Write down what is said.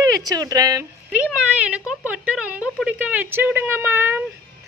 வச்சு விட்றேன். சரிம்மா, எனக்கும் பொட்டு ரொம்ப பிடிக்கும், வச்சு விடுங்கம்மா.